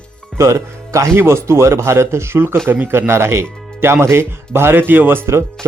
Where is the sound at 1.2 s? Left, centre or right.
Right.